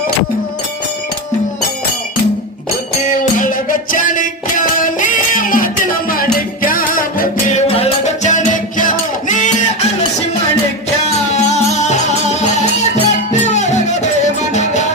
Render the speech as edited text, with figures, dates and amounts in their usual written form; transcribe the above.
ಬುದ್ಧಿ ಒಳಗ ಚಾಣಕ್ಯ, ನೀ ಮಾತಿನ ಮಾಣಿಕ್ಯ. ಬುದ್ಧಿ ಒಳಗ ಚಾಣಕ್ಯ, ನೀ ಅಲಸಿ ಮಾಣಿಕ್ಯ. ಶಕ್ತಿ ಒಳಗ.